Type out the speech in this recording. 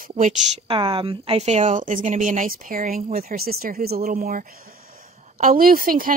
which I feel is going to be a nice pairing with her sister, who's a little more aloof and kind